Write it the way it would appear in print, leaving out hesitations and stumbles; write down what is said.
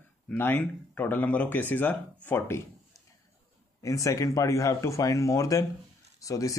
9. Total number of cases are 40. In second part you have to find more than. So this